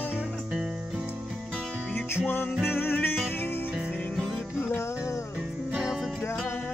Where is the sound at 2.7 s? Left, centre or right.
Left.